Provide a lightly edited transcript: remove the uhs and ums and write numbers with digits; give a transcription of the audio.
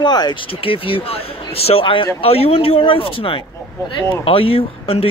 Obliged to give you. So are you under your oath tonight? Are you under